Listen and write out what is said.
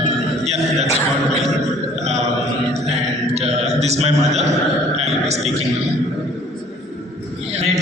Yeah, that's about me. And this is my mother. I will be speaking now.